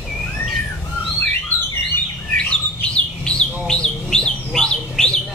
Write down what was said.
Con này chạy hoài để cho nó.